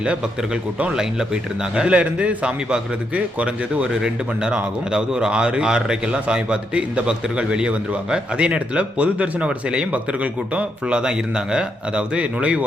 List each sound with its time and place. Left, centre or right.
0.0 s a man's voice: right